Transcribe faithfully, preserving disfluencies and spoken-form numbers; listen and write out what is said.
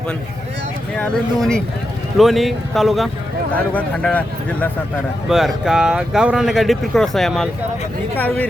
पण मी आलो लोणी. लोणी, तालुका? तालुका खंडाळा, जिल्हा सातारा. बर, का गावरान का डीपी क्रॉस आहे माल? ही कावेरी.